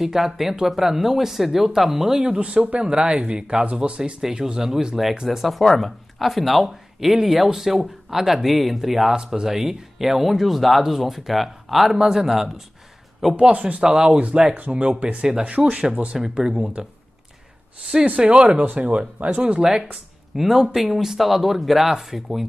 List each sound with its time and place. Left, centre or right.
0.0 s speech: centre
2.2 s speech: right
4.2 s speech: centre
5.2 s speech: centre
5.6 s speech: centre
13.4 s speech: right
16.8 s speech: centre
18.0 s speech: right
19.6 s speech: centre